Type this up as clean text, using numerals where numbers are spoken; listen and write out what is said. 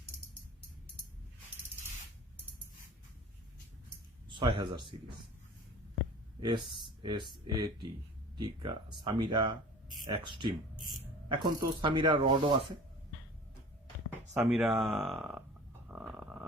6000 series, SSAT টিকা, Samira extreme. এখন তো সামিরা রডও আছে, সামিরা।